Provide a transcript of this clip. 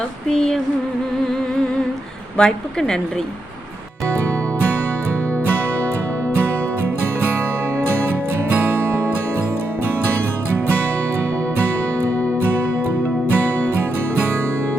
காப்பியம். வாய்ப்புக்கு நன்றி.